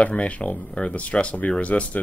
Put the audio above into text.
Deformation or the stress will be resisted.